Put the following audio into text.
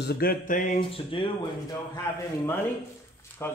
Is a good thing to do when you don't have any money, because